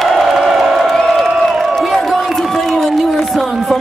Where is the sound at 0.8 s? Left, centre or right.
Centre.